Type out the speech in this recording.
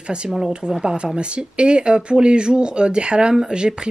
Facilement le retrouver en parapharmacie. Et pour les jours d'ihram, j'ai pris